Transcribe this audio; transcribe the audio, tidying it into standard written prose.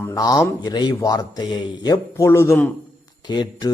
நாம் இறை வார்த்தையை எப்பொழுதும் கேட்டு.